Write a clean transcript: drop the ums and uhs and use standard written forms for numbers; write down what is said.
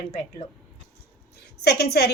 పేటలో. సెకండ్ శారీ.